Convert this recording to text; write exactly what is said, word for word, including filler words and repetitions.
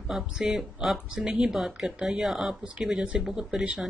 आपसे आपसे नहीं बात करता या आप उसकी वजह से बहुत परेशान।